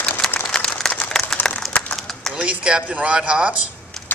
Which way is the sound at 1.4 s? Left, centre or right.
Left.